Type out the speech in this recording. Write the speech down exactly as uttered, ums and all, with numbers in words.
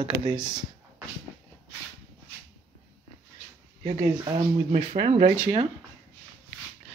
Look at this. Yeah guys, I'm with my friend right here.